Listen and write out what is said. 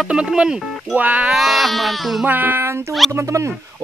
Teman-teman. Wah, mantul-mantul teman-teman.